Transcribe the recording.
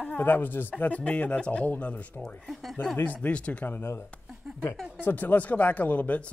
But that was just, that's me, and that's a whole nother story. These two kind of know that. Okay, so let's go back a little bit.